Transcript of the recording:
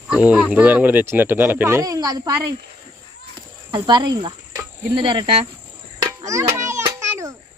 దువ్వెన కూడా తెచ్చినట్టుంది అలా పిన్ని. ఇంకా అది పారే, అది పారే. ఇంకా గిన్నె తెరట అది కాదు.